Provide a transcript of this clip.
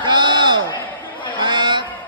9 8